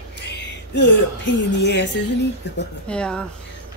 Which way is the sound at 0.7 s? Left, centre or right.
Left.